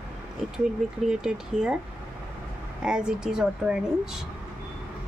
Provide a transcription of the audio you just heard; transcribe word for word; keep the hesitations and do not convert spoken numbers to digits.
It will be created here as it is auto arrange.